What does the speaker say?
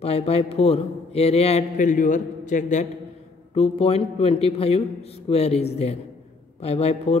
Pi by 4 area at failure, check that 2.25 square is there. Pi by 4.